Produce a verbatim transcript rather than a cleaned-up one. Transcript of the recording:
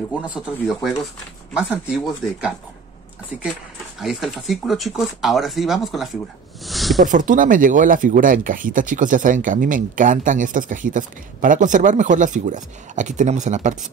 Algunos otros videojuegos más antiguos de Capcom. Así que ahí está el fascículo, chicos. Ahora sí, vamos con la figura. Y por fortuna me llegó la figura en cajita, chicos. Ya saben que a mí me encantan estas cajitas para conservar mejor las figuras. Aquí tenemos en la parte